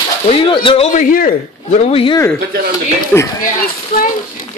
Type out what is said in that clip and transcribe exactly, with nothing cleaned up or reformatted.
Where you going? They're over here. They're over here. Put that on the bed. This one.